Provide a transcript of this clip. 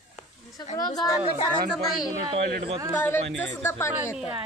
सगळं घाण पाणी, टॉयलेट बाथरूमचं पाणी आहे. सुद्धा पाणी येतं.